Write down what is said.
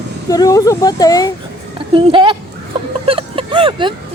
Seryoso ba, te? Hindi.